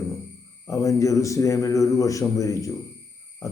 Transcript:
അവൻ ജെറുസലേമിൽ ഒരു വർഷം ഭരിച്ചു.